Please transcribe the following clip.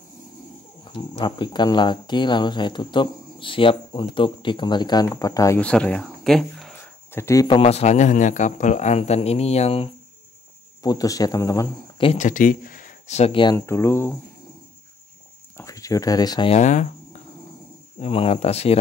Rapikan lagi, lalu saya tutup, siap untuk dikembalikan kepada user ya. Oke, jadi permasalahannya hanya kabel anten ini yang putus ya teman-teman. Oke, jadi sekian dulu video dari saya mengatasi.